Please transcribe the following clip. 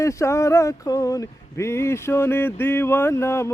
সারাক্ষণ ভীষণ দিওয়ানা।